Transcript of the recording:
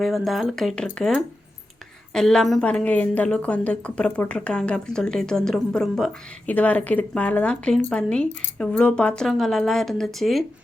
வந்து அழுக்காயிட்டிருக்கு. எல்லாமே பாருங்கள் எந்த அளவுக்கு வந்து குப்புற போட்டிருக்காங்க அப்படின்னு சொல்லிட்டு. இது வந்து ரொம்ப ரொம்ப இதுவாக இருக்குது. இதுக்கு மேலே தான் க்ளீன் பண்ணி எவ்வளோ பாத்திரங்களெல்லாம் இருந்துச்சு.